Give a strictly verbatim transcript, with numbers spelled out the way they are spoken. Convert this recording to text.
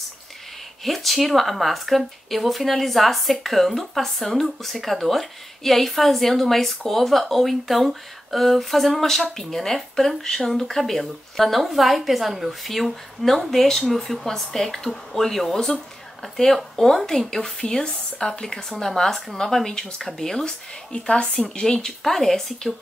Retiro a máscara, eu vou finalizar secando, passando o secador e aí fazendo uma escova ou então uh, fazendo uma chapinha, né? Pranchando o cabelo. Ela não vai pesar no meu fio, não deixa o meu fio com aspecto oleoso. Até ontem eu fiz a aplicação da máscara novamente nos cabelos e tá assim, gente, parece que eu